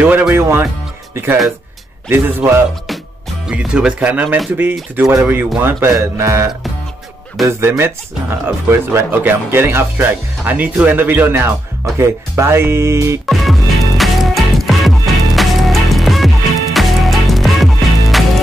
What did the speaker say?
Do whatever you want, because this is what YouTube is kind of meant to be, to do whatever you want, but not, there's limits, of course, right? Okay, I'm getting off track. I need to end the video now. Okay, bye.